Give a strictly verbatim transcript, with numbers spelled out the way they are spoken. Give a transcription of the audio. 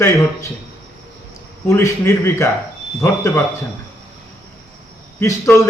হচ্ছে, পুলিশ নির্বিকার, ধরতে পারছে না। পিস্তল।